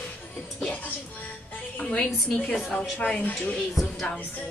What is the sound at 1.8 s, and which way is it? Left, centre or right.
Speech, centre.